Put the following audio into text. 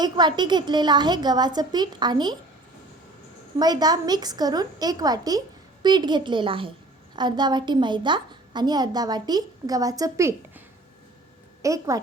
एक वाटी घेतलेला आहे गव्हाचं पीठ आणि मैदा मिक्स करून एक वाटी पीठ घेतलेलं आहे. अर्धा वाटी मैदा आणि अर्धा वाटी गव्हाचं पीठ, एक वाटी.